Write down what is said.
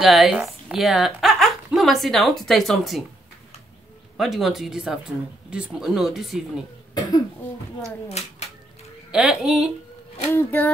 Guys, yeah. Mama, sit down. I want to tell you something. What do you want to eat this afternoon? This evening. Eh?